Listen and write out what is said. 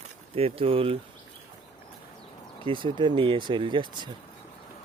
তেঁতুল কিছুতে নিয়ে চলে যাচ্ছে।